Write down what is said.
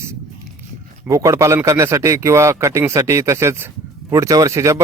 बोकड पालन करण्यासाठी किंवा कटिंगसाठी, तसेच पुढच्या वर्षीच्या.